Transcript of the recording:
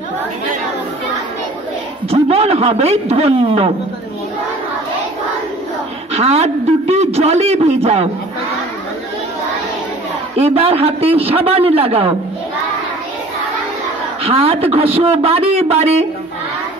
জীবন হবে ধন্য। হাত দুটি জলে ভেজাও, এবার হাতে সাবান লাগাও, হাত ঘষো বারে বারে।